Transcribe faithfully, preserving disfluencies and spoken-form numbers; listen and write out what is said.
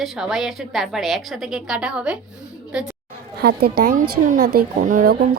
সবাই আসুক, তারপর একসাথে কেক কাটা হবে। তো হাতে টাইম ছিল না, তাই কোনো রকম।